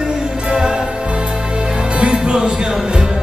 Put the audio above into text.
Μήπως για μένα.